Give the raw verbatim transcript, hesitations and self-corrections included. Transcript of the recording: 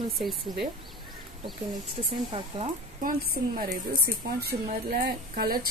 Size இது. Okay, next design பார்க்கலாம். Chiffon shimmer இது. Chiffon ஷிம்மரில் colour.